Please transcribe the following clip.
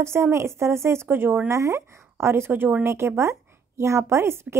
से हमें इस तरह से इसको जोड़ना है और इसको जोड़ने के बाद यहाँ पर इसके